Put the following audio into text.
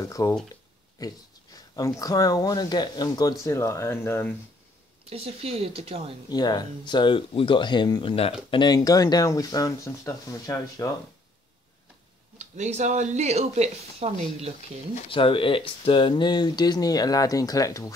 Cool. I'm kind of want to get Godzilla and there's a few of the giant. Yeah, so we got him and that. And then going down, we found some stuff from a charity shop. These are a little bit funny looking. So it's the new Disney Aladdin collectible.